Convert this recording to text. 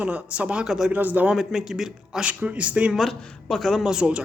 Sonra sabaha kadar biraz devam etmek gibi bir aşkı isteğim var. Bakalım nasıl olacak.